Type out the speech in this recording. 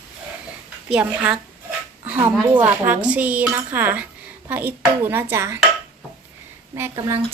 เตรียมผัก หอมบั่วผักชีเนาะค่ะผักอีตู่เนาะจ้ะ แม่กำลัง